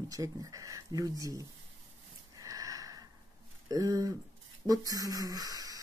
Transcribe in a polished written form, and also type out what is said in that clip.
Замечательных людей. Вот.